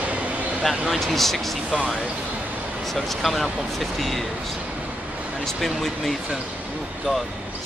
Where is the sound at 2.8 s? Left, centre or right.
Centre.